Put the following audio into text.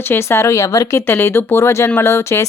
చేశారో ఎవరికీ తెలియదు. పూర్వజన్మలో చేసి.